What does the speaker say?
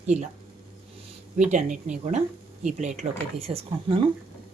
ఇలా వీటన్నిటినీ కూడా ఈ ప్లేట్లోకి తీసేసుకుంటున్నాను.